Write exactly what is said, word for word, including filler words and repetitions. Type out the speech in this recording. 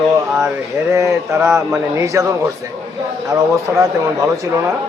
আর হেরে তারা মানে নির্যাতন করছে, তার অবস্থাটা তেমন ভালো ছিল না।